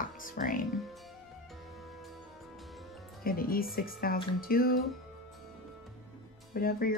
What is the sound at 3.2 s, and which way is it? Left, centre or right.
Speech, left.